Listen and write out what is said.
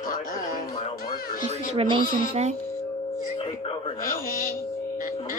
This remains in effect. Take cover now.